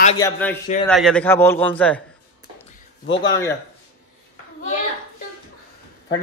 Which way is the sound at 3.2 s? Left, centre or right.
Centre.